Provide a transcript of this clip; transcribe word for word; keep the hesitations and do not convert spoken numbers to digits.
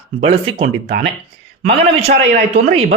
ಬಳಸಿಕೊಂಡಿದ್ದಾನೆ. ಮಗನ ವಿಚಾರ ಏನಾಯ್ತು ಅಂದ್ರೆ, ಈ.